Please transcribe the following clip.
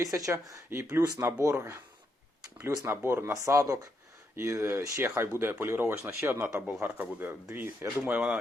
1000 і плюс набор насадок. І ще хай буде поліровочна ще одна та болгарка буде дві. Я думаю, вона.